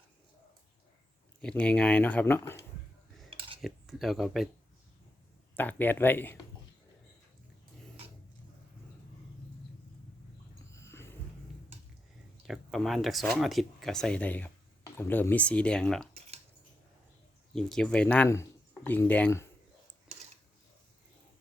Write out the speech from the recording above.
เฮ็ดง่ายๆเนาะครับเนาะ เฮ็ดแล้วก็ไป ตากแดดไว้ จากประมาณจาก2 อาทิตย์ก็ใส่ได้ครับก็เริ่มมีสีแดงแล้ว ยิ่งเก็บไว้นานยิ่งแดง